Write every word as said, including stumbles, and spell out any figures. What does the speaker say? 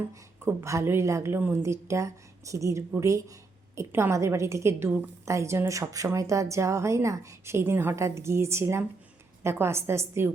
খুব ভালোই লাগলো মন্দিরটা খিদিরপুরে। একটু আমাদের বাড়ি থেকে দূর, তাই জন্য সবসময় তো আর যাওয়া হয় না। সেই দিন হঠাৎ গিয়েছিলাম। দেখো আস্তে আস্তে।